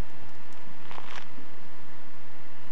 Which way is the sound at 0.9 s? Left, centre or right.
Centre.